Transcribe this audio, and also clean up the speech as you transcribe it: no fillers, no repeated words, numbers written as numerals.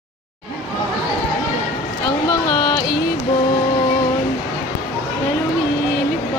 Ang mga ibon na lumilipad.